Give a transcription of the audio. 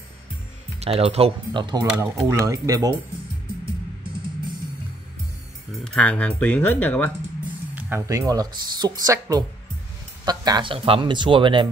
Đây đầu thu là đầu ULXB4. Hàng tuyển hết nha các bác. Hàng tuyển gọi là xuất sắc luôn. Tất cả sản phẩm bên xua bên em.